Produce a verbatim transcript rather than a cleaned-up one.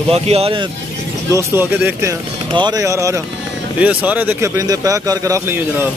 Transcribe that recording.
बाकी आ रहे हैं दोस्तों, आगे देखते हैं। आ रहे यार, आ रहा। ये सारे देखे परिंदे पैक करके रख लिए जनाब।